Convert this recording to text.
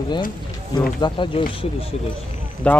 11 та ҷои шуди шудиш.